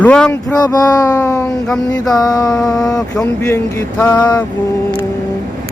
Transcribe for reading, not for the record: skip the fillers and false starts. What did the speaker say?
루앙프라방 갑니다. 경비행기 타고.